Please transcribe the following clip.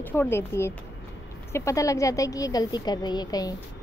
छोड़ देती है, उसे पता लग जाता है कि ये गलती कर रही है कहीं।